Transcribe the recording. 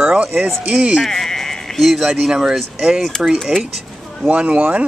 Girl is Eve. Eve's ID number is A3811.